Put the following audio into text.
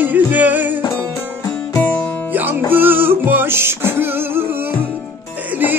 Yandım aşkın.